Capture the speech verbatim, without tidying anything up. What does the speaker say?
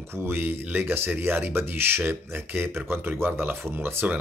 Cui Lega Serie A ribadisce che per quanto riguarda la formulazione